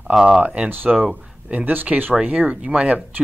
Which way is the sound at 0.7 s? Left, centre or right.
Right.